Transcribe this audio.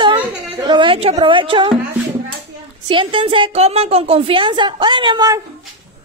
Provecho, provecho. Gracias, gracias. Siéntense, coman con confianza. Hola, mi amor.